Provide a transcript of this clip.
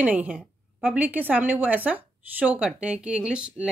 नहीं है। पब्लिक के सामने वो ऐसा शो करते हैं कि इंग्लिश।